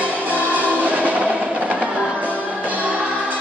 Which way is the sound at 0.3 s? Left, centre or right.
Right.